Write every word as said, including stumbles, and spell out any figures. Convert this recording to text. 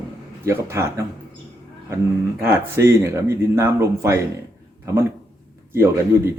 เกี่ยวกับธาตุเนาะ อันธาตุสี่เนี่ยก็มีดินน้ำลมไฟเนี่ยถ้ามัน เกี่ยวกันอยู่ดี